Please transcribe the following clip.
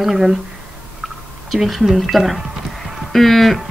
Nie wiem. 9 minut, dobra.